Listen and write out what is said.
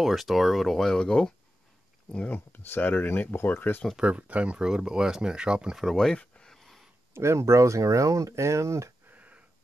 Store a little while ago. You know, Saturday night before Christmas, perfect time for a little bit last minute shopping for the wife. And browsing around, and